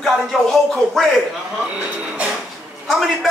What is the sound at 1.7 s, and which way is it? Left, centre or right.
Speech, centre.